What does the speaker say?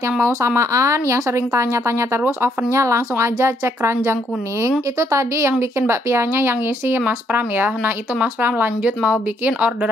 Yang mau samaan, yang sering tanya-tanya terus ovennya, langsung aja cek keranjang kuning. Itu tadi yang bikin bakpianya yang ngisi Mas Pram ya. Nah itu Mas Pram lanjut mau bikin orderan.